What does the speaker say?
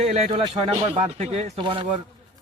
এলাহিটোলা 6 নম্বর বাঁধ থেকে শোভানগর।